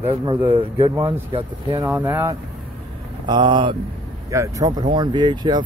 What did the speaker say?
Those are the good ones. Got the pin on that. Got a trumpet horn VHF.